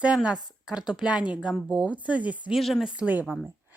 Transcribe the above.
Це в нас картопляні гамбовці зі свіжими сливами.